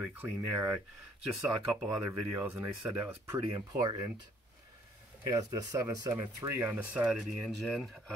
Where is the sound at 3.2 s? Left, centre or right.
Right.